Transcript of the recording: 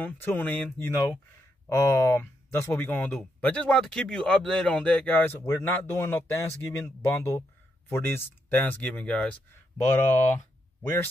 Tune in, you know. That's what we're gonna do. But I just wanted to keep you updated on that, guys. We're not doing no Thanksgiving bundle for this Thanksgiving, guys. But we're